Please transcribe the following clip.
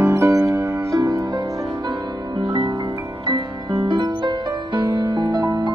(no speech)